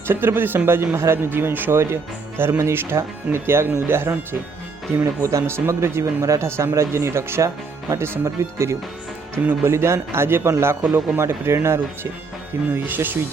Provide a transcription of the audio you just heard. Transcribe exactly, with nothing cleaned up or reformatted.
છત્રપતિ સંભાજી મહારાજનું જીવન શૌર્ય, ધર્મનિષ્ઠા અને ત્યાગનું ઉદાહરણ છે. તેમણે પોતાનું સમગ્ર જીવન મરાઠા સામ્રાજ્યની રક્ષા માટે સમર્પિત કર્યું. તેમનું બલિદાન આજે પણ લાખો લોકો માટે પ્રેરણારૂપ છે. તેમનું યશસ્વી.